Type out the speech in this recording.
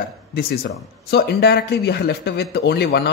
This is wrong. So indirectly we are left with only one